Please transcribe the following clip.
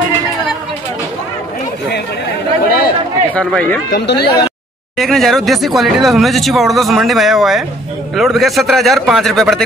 किसान भाई है कम तो नहीं लगा। देखने जा रहे हो देसी क्वालिटी लहसुन है जो छिपावड़ा लहसुन मंडी में आया हुआ है। लोड बिका 17,005 रुपये प्रति।